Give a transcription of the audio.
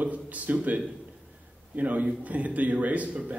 Look stupid, you know, you hit the erase